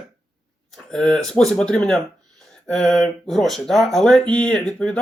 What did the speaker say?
спосіб отримання грошей, да, але і відповідає.